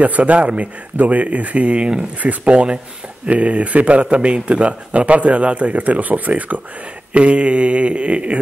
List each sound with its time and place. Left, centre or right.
0.0 s speech: right
7.2 s mantra: right